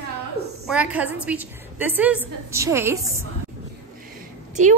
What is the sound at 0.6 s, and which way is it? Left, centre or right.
A woman's voice, centre.